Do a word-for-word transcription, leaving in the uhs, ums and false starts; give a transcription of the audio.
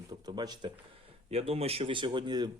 Тобто, бачите, я думаю, що ви сьогодні.